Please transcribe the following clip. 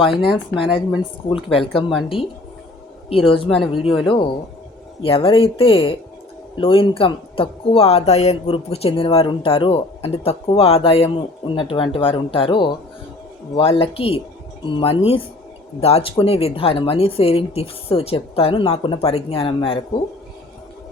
Finance management స్కూల్కి welcome అండి. ఈరోజు మన వీడియోలో ఎవరైతే లో ఇన్కమ్, తక్కువ ఆదాయం గ్రూప్కి చెందిన వారు ఉంటారో, అంటే తక్కువ ఆదాయము ఉన్నటువంటి వారు ఉంటారో, వాళ్ళకి మనీ దాచుకునే విధానం, money saving tips చెప్తాను నాకున్న పరిజ్ఞానం మేరకు.